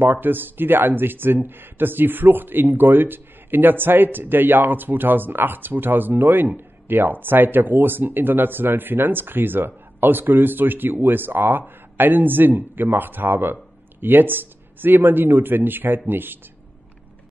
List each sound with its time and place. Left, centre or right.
0.0 s a man's voice: right